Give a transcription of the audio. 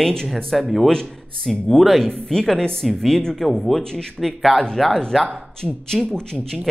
Recebe hoje, segura e fica nesse vídeo que eu vou te explicar já já, tintim por tintim, que